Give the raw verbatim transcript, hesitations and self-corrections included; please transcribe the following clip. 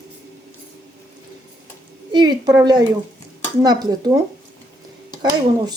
І відправляю на плиту. Хай воно.